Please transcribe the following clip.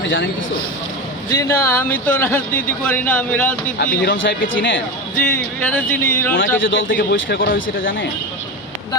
আপনি জানেন কিছু? জি না, আমি তো রাজনীতি করি না, আমি রাজনীতি। আপনি হিরণ সাহেবকে চিনেন? জি, এটা চিনি। হিরণ ওনাকে যে দল থেকে বহিষ্কার করা হয়েছে এটা জানেন?